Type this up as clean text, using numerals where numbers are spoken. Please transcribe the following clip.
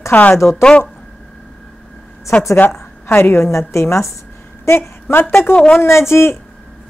カードと札が入るようになっています。で、全く同じ。